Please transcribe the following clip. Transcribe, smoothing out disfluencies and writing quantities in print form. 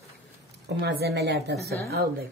O malzemelerden sonra al.